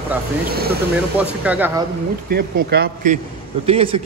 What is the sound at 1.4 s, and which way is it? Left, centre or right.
Speech, centre.